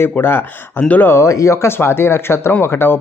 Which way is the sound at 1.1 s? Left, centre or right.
Left.